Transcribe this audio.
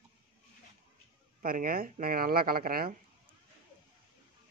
பாருங்கள், நான் நல்லா கலக்கிறேன்.